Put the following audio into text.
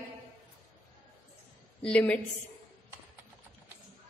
Limits.